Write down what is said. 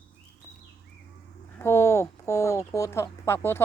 โพ กวักโพทอง